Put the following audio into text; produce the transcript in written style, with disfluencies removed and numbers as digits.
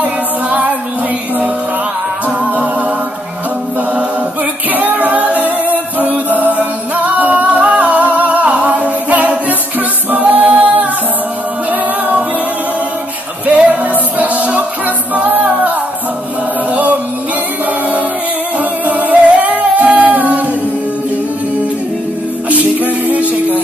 Time leaves and cry. We're caroling through the night, and this Christmas will be a very special Christmas for me. I shake her hand, shake her.